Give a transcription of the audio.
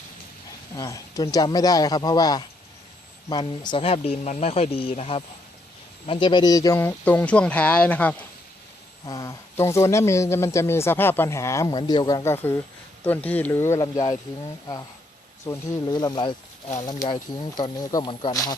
จนจำไม่ได้ครับ เพราะว่า มันสภาพดินมันไม่ค่อยดีนะครับ มันจะไปดีตรงช่วงท้ายนะครับ ตรงโซนนี้มันจะมีสภาพปัญหาเหมือนเดียวกันก็คือ ต้นที่รื้อลำไยทิ้ง โซนที่รื้อลำไยทิ้งตอนนี้ก็เหมือนกันนะครับ